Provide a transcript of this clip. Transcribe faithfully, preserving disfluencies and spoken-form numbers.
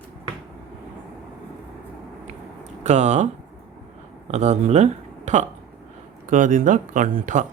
ಕ, ಅದಾದಮೇಲೆ ಠ, ಕದಿಂದ ಕಂಠ.